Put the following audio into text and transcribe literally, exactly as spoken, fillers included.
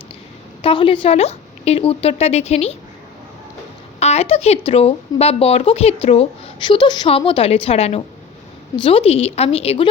তাহলে চলো এর উত্তরটা দেখে নিই। আয়তক্ষেত্র বা বর্গক্ষেত্র শুধু সমতলে ছড়ানো। যদি আমি এগুলো।